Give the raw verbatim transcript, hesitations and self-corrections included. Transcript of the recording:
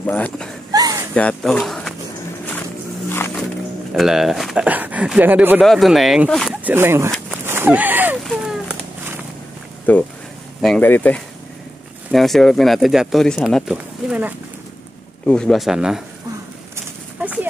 Banget. Jatuh. Alah. Jangan dibedot tuh, Neng. Si Neng. Uh. Tuh, Neng tadi teh. Yang si Lupina teh jatuh di sana tuh. Di mana? Tuh sebelah sana. Kasih.